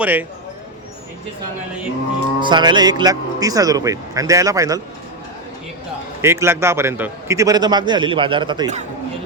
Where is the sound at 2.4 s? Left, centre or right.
Centre.